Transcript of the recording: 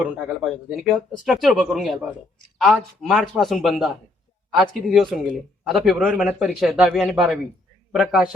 करून टाकायला पाहिजे होतं त्यांनी किंवा स्ट्रक्चर उभं करून घ्यायला पाहिजे होतं. आज मार्च पासून बंद आहे. आज किती दिवस होऊन गेले? आता फेब्रुवारी महिन्यात परीक्षा आहे, 10वी आणि 12वी. प्रकाश.